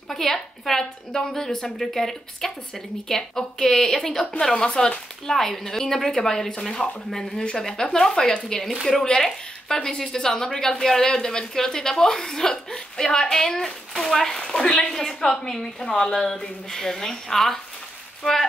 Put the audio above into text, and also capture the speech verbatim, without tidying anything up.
Paket för att de virusen brukar uppskattas väldigt mycket. Och eh, jag tänkte öppna dem alltså live nu. Innan brukar jag bara göra liksom en haul, men nu kör vi att vi öppnar dem för jag tycker det är mycket roligare. För att min syster Sanna brukar alltid göra det och det är väldigt kul att titta på. Så att, och jag har en, två... Och du länkar såklart min kanal i din beskrivning. Ja. Två,